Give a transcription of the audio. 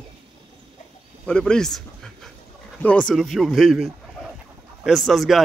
Olha pra isso. Nossa, eu não filmei, velho. Essas galinhas.